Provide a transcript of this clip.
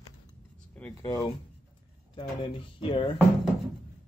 It's gonna go down in here.